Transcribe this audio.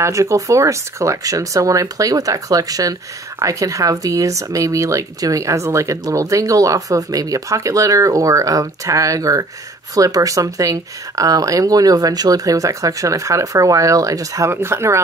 Magical Forest collection. So when I play with that collection, I can have these maybe like doing as a little dangle off of maybe a pocket letter or a tag or flip or something. I am going to eventually play with that collection. I've had it for a while. I just haven't gotten around.